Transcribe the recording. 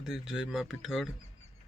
જય મા પીઠળ.